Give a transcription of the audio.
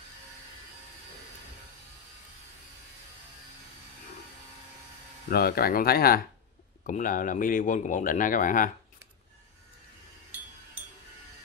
Rồi các bạn cũng thấy ha, cũng là milivolt cũng ổn định ha các bạn ha.